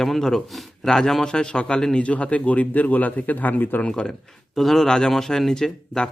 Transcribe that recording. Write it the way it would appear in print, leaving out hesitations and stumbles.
যেমন ধরো, রাজামশাই সকালে নিজ হাতে গরিবদের গোলা থেকে ধান বিতরণ করেন। তো ধরো রাজামশাইয়ের নিচে দাগ।